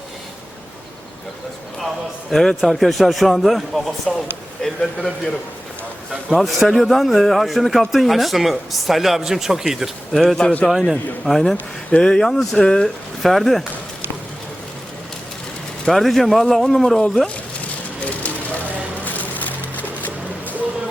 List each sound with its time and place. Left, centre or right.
2.3 s a man's voice: centre
6.3 s a man's voice: centre
13.2 s a man's voice: centre
15.9 s a man's voice: centre
19.0 s a sound: left